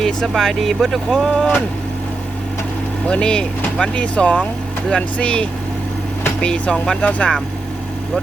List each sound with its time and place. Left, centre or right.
0.0 s speech: centre
3.1 s speech: centre